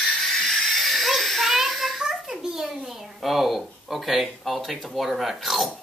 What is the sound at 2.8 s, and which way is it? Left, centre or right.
Speech, centre.